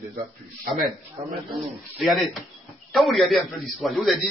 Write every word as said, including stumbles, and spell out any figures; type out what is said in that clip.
Les a purs. Amen. Amen. Regardez, quand vous regardez un peu l'histoire, je vous ai dit,